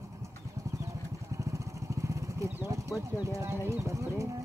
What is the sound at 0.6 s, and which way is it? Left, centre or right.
Clip-clop, right.